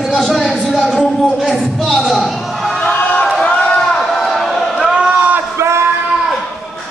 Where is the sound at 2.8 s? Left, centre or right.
Left.